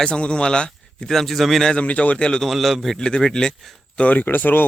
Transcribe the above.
काय सांगू तुम्हाला, इथे आमची जमीन आहे, जमिनीच्या वरती आलो, तुम्हाला भेटले ते भेटले. तर इकडं सर्व.